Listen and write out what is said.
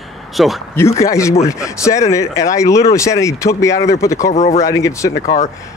So you guys were sat in it, and I literally sat in it. He took me out of there, put the cover over. I didn't get to sit in the car.